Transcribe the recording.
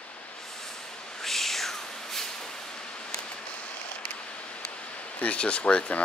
He's just waking